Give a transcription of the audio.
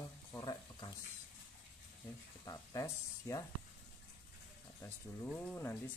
Korek bekas. Oke, kita tes ya. Kita tes dulu, nanti.